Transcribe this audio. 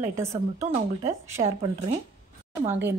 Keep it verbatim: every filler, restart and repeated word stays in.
ஐட்டம்ஸை மட்டும் நான் உங்கள்கிட்ட ஷேர் பண்ணுறேன். வாங்க.